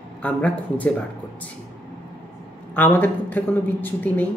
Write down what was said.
আমরা খুঁজে বার করছি। আমাদের মধ্যে কোনো বিচ্যুতি নেই।